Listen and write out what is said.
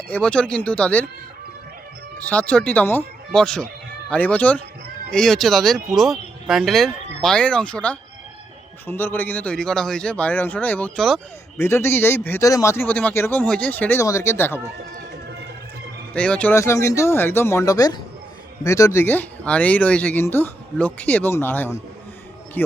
এবছর কিন্তু তাদের 67তম বর্ষ। আর এবছর এই হচ্ছে তাদের পুরো প্যান্ডেলের বাইরের অংশটা সুন্দর করে কিন্তু তৈরি করা হয়েছে বাইরের অংশটা। এবং চলো ভেতর দিকে যাই, ভেতরে মাতৃ প্রতিমা কীরকম হয়েছে সেটাই তোমাদেরকে দেখাবো। তো এবার চলে আসলাম কিন্তু একদম মণ্ডপের ভেতর দিকে। আর এই রয়েছে কিন্তু লক্ষ্মী এবং নারায়ণ। কি।